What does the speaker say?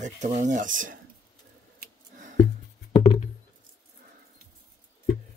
Äkta majonnäs.